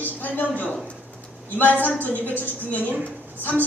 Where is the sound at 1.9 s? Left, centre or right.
Left.